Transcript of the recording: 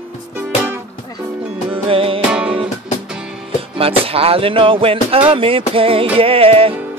Rain. My Tylenol when I'm in pain, yeah.